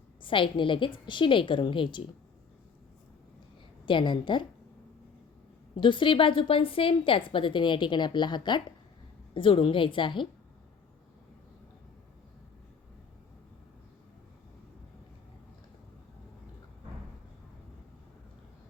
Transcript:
साईडने लगेच शिलाई करून घ्यायची. त्यानंतर दुसरी बाजू पण सेम त्याच पद्धतीने या ठिकाणी आपला हा काठ जोडून घ्यायचा आहे.